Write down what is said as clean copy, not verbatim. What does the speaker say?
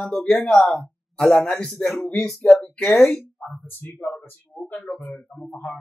Bien al análisis de Rubinsky RBK. Claro que sí, claro que sí. Busquen lo que estamos fajados.